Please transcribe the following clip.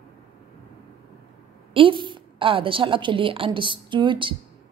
If the child actually understood